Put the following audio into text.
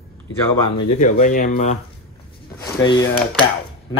Chào các bạn, mình giới thiệu với anh em cây cạo.